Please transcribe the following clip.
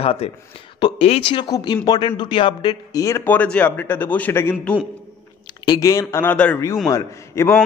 হাতে। তো এই ছিল খুব ইম্পর্টেন্ট দুটি আপডেট। এরপরে যে আপডেটটা দেবো সেটা কিন্তু again another rumour এবং